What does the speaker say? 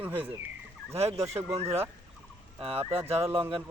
হয়ে যাবে। যাই হোক দর্শক বন্ধুরা, আপনারা যারা লঙ্গান।